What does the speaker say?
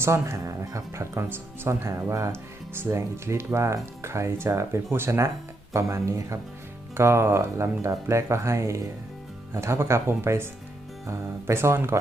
ซ่อนหานะครับผลัดกันซ่อนหาว่าแสดงอิทธิฤทธิ์ว่าใครจะเป็นผู้ชนะประมาณนี้ครับ ก็ลำดับแรกก็ให้ ท้าวผกาพรหม ไปซ่อนก่อน